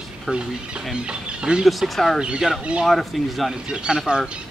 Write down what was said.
per week. And during those 6 hours, we got a lot of things done. It's kind of our